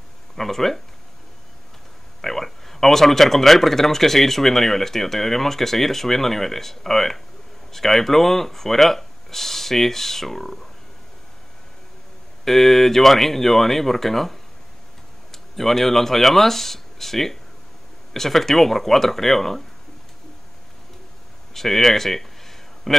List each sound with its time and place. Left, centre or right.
0.4 s speech: centre
2.2 s speech: centre
12.4 s speech: centre
21.5 s a sound: centre